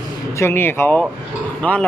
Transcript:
ช่วงนี้เขานอน